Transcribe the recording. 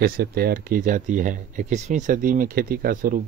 कैसे तैयार की जाती है। 21वीं सदी में खेती का स्वरूप।